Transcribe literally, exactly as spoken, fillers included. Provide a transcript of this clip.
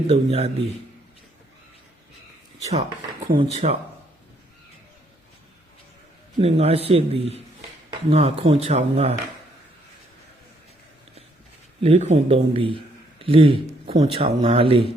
သုညသည်ခြောက်ခွန်ခြောက်နှစ်ငါးရှစ်သည်ငါးခွန်ခြောက်ငါးလေးခွန်သုံးသည်လေးခွန်ခြောက်ငါးလေး။